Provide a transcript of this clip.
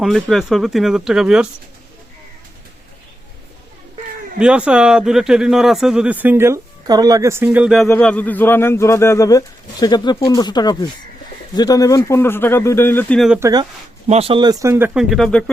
Only price পড়বে 3000 টাকা viewers. Viewers, দুটো টেডি নর আছে, যদি সিঙ্গেল কারো লাগে সিঙ্গেল দেওয়া যাবে, আর যদি জোড়া নেন জোড়া দেওয়া যাবে। সেক্ষেত্রে 1500 টাকা পিস। যেটা নেবেন 1500 টাকা, দুইটা নিলে 3000 টাকা। মাশাল্লাহ, স্ট্যান্ড দেখবেন, গেট আপ দেখবেন।